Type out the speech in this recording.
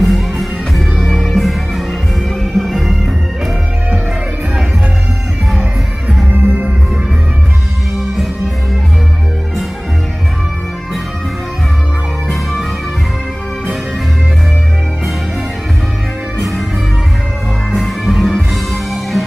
(no speech)